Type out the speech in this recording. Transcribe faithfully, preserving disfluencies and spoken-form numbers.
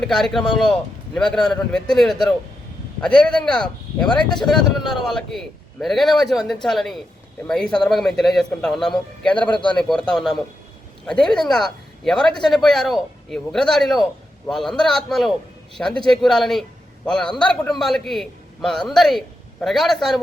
కార్యక్రమంలో నిమగ్నమైనటువంటి వ్యక్తులు వీరిద్దరు. అదేవిధంగా ఎవరైతే క్షతగాత్రులు ఉన్నారో వాళ్ళకి మెరుగైన వైద్యం అందించాలని ఈ సందర్భంగా మేము తెలియజేసుకుంటా ఉన్నాము, కేంద్ర ప్రభుత్వాన్ని కోరుతా ఉన్నాము. అదేవిధంగా ఎవరైతే చనిపోయారో ఈ ఉగ్రదాడిలో వాళ్ళందరి ఆత్మలు శాంతి చేకూరాలని, వాళ్ళందరి కుటుంబాలకి మా అందరి ప్రగాఢ సానుభూతి.